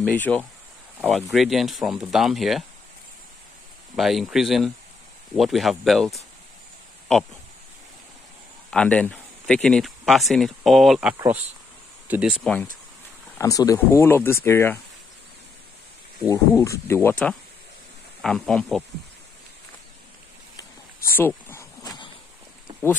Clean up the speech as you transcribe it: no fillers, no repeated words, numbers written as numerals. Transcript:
Measure our gradient from the dam here by increasing what we have built up and then taking it, passing it all across to this point. And so the whole of this area will hold the water and pump up. So we've